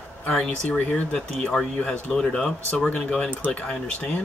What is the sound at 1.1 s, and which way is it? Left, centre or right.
Speech, centre.